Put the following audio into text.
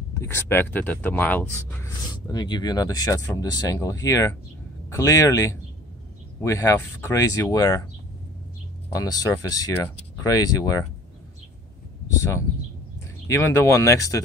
Expected at the miles. Let me give you another shot from this angle here. Clearly, we have crazy wear on the surface here. Crazy wear. So even the one next to it.